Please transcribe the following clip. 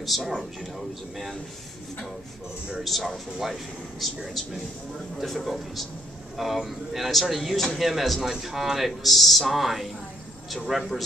Of Sorrows, you know, he was a man of a very sorrowful life. He experienced many difficulties. And I started using him as an iconic sign to represent.